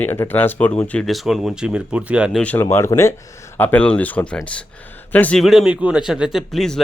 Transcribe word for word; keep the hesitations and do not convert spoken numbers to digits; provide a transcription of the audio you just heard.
అంటే ట్రాన్స్పోర్ట్ గురించి, డిస్కౌంట్ గురించి మీరు పూర్తిగా అన్ని విషయాలు మాట్లాడుకుని ఆ పిల్లల్ని తీసుకోండి ఫ్రెండ్స్. ఫ్రెండ్స్, ఈ వీడియో మీకు నచ్చినట్లయితే ప్లీజ్.